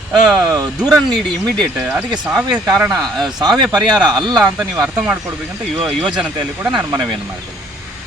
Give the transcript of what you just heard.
ದೂರನ್ನು ನೀಡಿ ಇಮಿಡಿಯೇಟ್. ಅದಕ್ಕೆ ಸಾವೇ ಕಾರಣ, ಸಾವೇ ಪರಿಹಾರ ಅಲ್ಲ ಅಂತ ನೀವು ಅರ್ಥ ಮಾಡ್ಕೊಡ್ಬೇಕಂತ ಯುವ ಜನತೆಯಲ್ಲಿ ಕೂಡ ನಾನು ಮನವಿಯನ್ನು ಮಾಡ್ತೇನೆ.